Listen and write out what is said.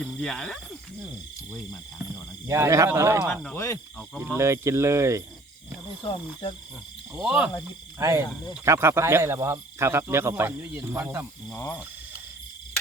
กินเบียร์นะ เว้ยมาทางนี้ก่อนนะ อย่า เลยครับเอาเลย เว้ย เอาก็ กินเลยกินเลย ไปซ่อมจะ โอ้ 2 อาทิตย์ ไอ้ ครับครับครับเดี๋ยว ไอ้อะไรล่ะบ่ครับ ครับครับเดี๋ยวเข้าไป อยู่เย็นควันซ้ำ เนาะ